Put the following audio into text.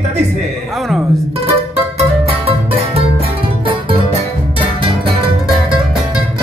Dice. Vámonos.